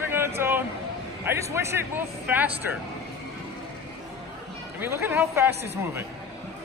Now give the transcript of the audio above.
On its own. I just wish it moved faster. I mean, look at how fast it's moving.